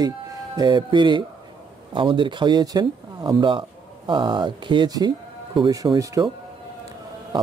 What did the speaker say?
পেরে আমাদের খাইয়েছেন, আমরা খেয়েছি, খুবই সুমিষ্ট।